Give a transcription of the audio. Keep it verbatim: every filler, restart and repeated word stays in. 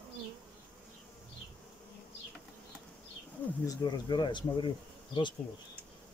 Ну, гнездо разбираю, смотрю, расплод.